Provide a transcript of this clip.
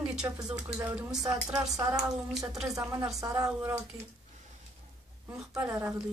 چا په زور کوزولي، موږ سره تره سره او موږ سره تره زامن سره او راکې، موږ خپله راغلي.